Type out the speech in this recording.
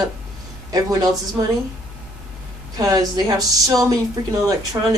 Up everyone else's money because they have so many freaking electronics.